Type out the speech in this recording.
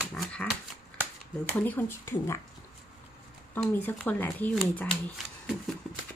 นะคะ หรือคนที่คุณคิดถึงอะ่ะ ต้องมีสักคนแหละที่อยู่ในใจ